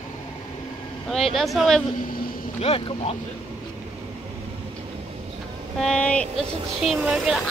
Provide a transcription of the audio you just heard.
Alright, that's all I've. Yeah, come on. Alright, this is the team we're gonna.